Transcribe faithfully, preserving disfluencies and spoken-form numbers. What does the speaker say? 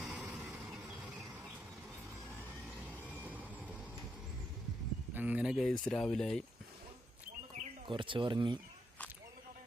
അങ്ങനെ ഗൈസ് രാവിലെ ആയി, കുറച്ച് ഉറങ്ങി.